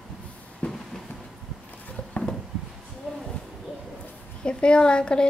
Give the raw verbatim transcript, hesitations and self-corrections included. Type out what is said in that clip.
也飞又来个。